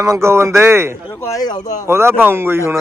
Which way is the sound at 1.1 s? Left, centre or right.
Centre.